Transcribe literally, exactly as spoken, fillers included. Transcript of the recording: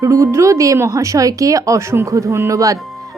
রুদ্র দে মহাশয়কে অসংখ্য ধন্যবাদ।